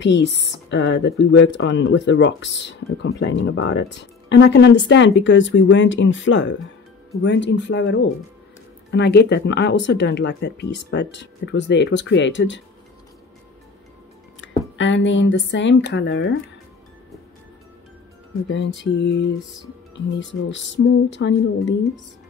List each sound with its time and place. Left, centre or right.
0.0 s speech: left
14.4 s music: left
14.8 s speech: left
18.5 s speech: left